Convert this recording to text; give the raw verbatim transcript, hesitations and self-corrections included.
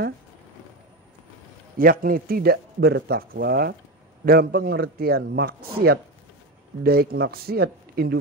Yakni tidak bertakwa dalam pengertian maksiat, baik maksiat.